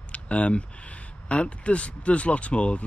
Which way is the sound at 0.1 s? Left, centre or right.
Left.